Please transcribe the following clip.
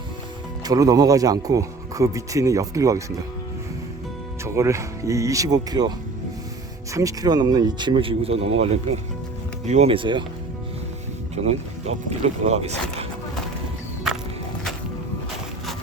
저로 넘어가지 않고 그 밑에 있는 옆길로 가겠습니다. 저거를 이 25km, 30km 넘는 이 짐을 지고서 넘어가려면 위험해서요. 저는 옆길로 돌아가겠습니다.